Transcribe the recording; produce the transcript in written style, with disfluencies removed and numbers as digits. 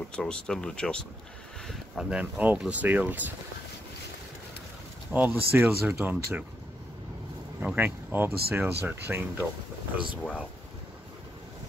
So it's still adjusting. And then all the seals are done too. Okay, all the seals are cleaned up as well.